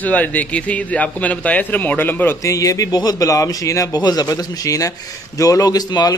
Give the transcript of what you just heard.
देखी थी, आपको मैंने बताया सिर्फ मॉडल नंबर होती हैं। ये भी बहुत बला मशीन है, बहुत ज़बरदस्त मशीन है। जो लोग इस्तेमाल।